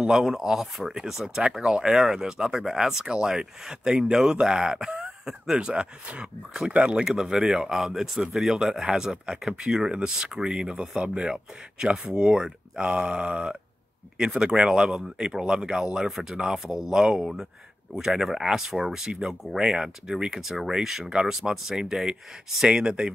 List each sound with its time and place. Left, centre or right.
0.0 s speech: centre
6.9 s speech: centre